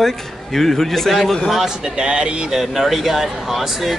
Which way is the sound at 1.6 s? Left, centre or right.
Right.